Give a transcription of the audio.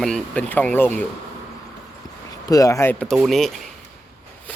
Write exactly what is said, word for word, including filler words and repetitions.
มันเป็นช่องโล่งอยู่ เพื่อให้ประตูนี้